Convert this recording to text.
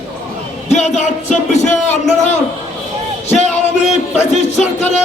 2024-এ আপনারা সে আওয়ামী লীগ ফ্যাসিস্ট সরকারের।